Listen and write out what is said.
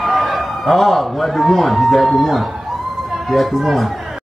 Oh, one at the one. He's at the one. He's at the one.